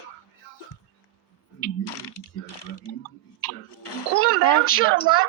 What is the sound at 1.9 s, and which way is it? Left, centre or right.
Mechanisms, left.